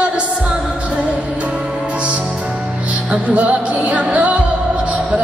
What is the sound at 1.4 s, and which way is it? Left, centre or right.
Music, right.